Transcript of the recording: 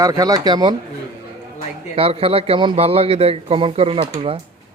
কার খেলা কেমন, কার খেলা কেমন ভালো লাগে দেখ কমেন্ট করেন আপনারা।